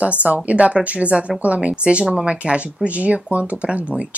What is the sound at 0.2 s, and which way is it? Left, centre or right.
Speech, right.